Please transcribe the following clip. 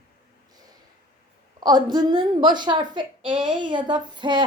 Adının baş harfi E ya da F.